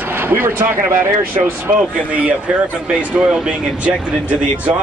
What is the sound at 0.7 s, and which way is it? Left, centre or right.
Speech, right.